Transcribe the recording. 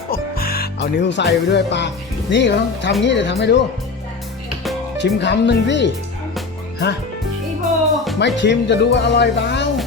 เอานิ้วใส่ไปด้วยปากนี่เขาต้องทำงี้เดี๋ยวทำให้ดู ชิมคำหนึ่งสิ ฮะ ไม่ชิมจะดูว่าอร่อยเปล่า